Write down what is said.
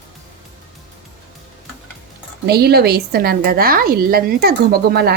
నెయ్యిలో వేయిస్తున్నాను కదా, ఇల్లంతా గుమగుమలా.